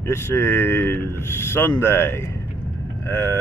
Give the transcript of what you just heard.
This is Sunday.